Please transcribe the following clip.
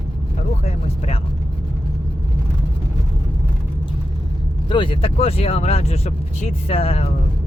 Рухаємось прямо. Друзі, також я вам раджу, щоб вчитися.